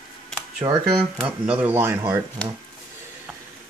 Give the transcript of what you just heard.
Charka. Oh, another Lionheart. Oh.